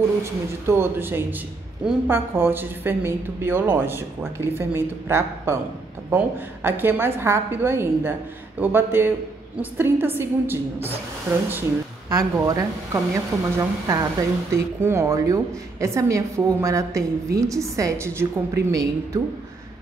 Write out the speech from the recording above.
Por último de todo, gente, um pacote de fermento biológico, aquele fermento pra pão, tá bom? Aqui é mais rápido ainda. Eu vou bater uns 30 segundinhos, prontinho. Agora, com a minha forma já untada, eu untei com óleo. Essa minha forma, ela tem 27 de comprimento.